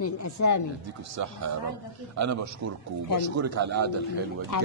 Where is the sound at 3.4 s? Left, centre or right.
Right.